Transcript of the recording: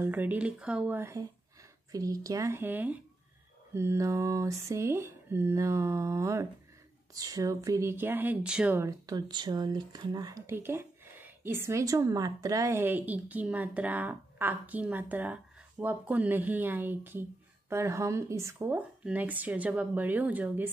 Already लिखा हुआ है। फिर ये क्या है? न से नर, फिर ये क्या है? जड़, तो ज लिखना है, ठीक है। इसमें जो मात्रा है, ई की मात्रा, आ की मात्रा, वो आपको नहीं आएगी, पर हम इसको नेक्स्ट ईयर जब आप बड़े हो जाओगे।